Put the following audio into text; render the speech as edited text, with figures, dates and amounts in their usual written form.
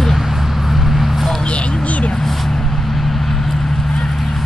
Oh yeah, you get him.